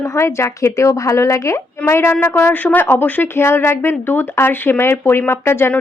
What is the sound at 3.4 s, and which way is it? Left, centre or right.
A woman's voice, left.